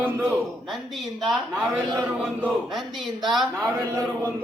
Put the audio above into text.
ಒಂದು. ನಂದಿಯಿಂದ ನಾವೆಲ್ಲರೂ ಒಂದು. ನಂದಿಯಿಂದ ನಾವೆಲ್ಲರೂ ಒಂದು.